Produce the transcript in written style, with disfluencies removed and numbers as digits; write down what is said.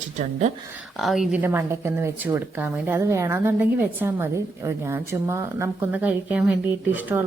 വെച്ചിട്ടുണ്ട്. ഇതിന്റെ മണ്ടയ്ക്കൊന്ന് വെച്ച് കൊടുക്കാൻ വേണ്ടി. അത് വേണമെന്നുണ്ടെങ്കിൽ വെച്ചാൽ മതി. ഞാൻ ചുമ്മാ നമുക്കൊന്ന് കഴിക്കാൻ വേണ്ടിയിട്ട് ഇഷ്ടമുള്ള.